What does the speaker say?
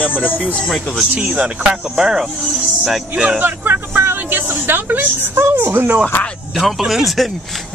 But a few sprinkles of cheese on the Cracker Barrel. Back you want to go to Cracker Barrel and get some dumplings? I don't want no hot dumplings and